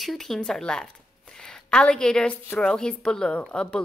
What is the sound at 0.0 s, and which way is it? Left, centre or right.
Speech, centre.